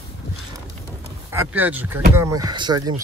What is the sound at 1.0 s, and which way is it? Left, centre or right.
Speech, centre.